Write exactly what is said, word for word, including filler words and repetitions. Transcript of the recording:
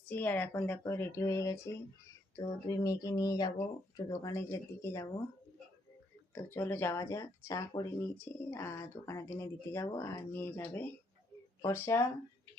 আর এখন দেখো রেডি হয়ে গেছি। তো দুই মেয়েকে নিয়ে যাব, একটু দোকানের দিকে যাব। তো চলো যাওয়া যাক। চা করে নিয়েছি আর দোকানের দিনে দিতে যাব, আর মেয়ে যাবে। বর্ষা।